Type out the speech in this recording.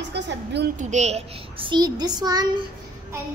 Hibiscus have bloomed today. See this one and